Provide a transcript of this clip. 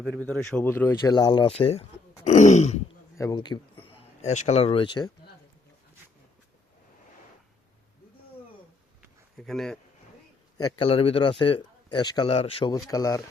এর ভিতরে সবুজ রয়েছে, লাল আছে এবং কি অ্যাশ কালার রয়েছে। এখানে এক কালারের ভিতরে আছে অ্যাশ কালার, সবুজ কালার।